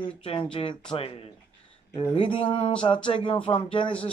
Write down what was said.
2023. The readings are taken from Genesis.